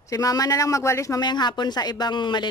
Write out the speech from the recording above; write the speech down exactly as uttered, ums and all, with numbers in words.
Si Mama na lang magwalis mamayang hapon sa ibang maliliit.